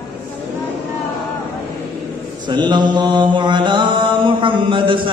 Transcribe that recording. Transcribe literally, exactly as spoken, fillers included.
सल्लल्लाहु अला मुहम्मद।